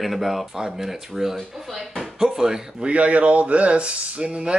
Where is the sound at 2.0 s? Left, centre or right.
Centre.